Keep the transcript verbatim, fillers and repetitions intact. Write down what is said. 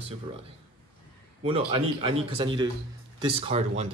Super Rotting. Well, no, I need, I need, because I need to discard one.